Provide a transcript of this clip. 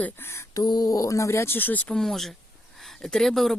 то навряд чи щось поможе. Треба.